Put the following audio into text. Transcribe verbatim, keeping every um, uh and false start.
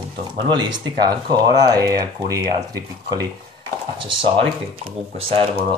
Manualistica ancora e alcuni altri piccoli accessori che comunque servono.